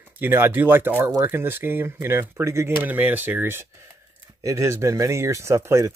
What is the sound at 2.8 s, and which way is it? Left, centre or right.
Speech, right.